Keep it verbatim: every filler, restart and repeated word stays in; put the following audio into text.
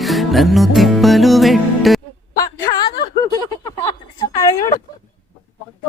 నన్ను తిప్పలు వెట్ట. ప- కాదు, అది చూడు.